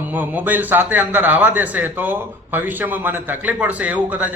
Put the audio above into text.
Mobile સાથે અંદર આવવા દેશે તો ભવિષ્યમાં મને તકલીફ પડશે એવું કદાચ.